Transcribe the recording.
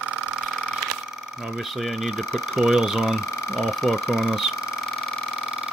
Obviously I need to put coils on all four corners.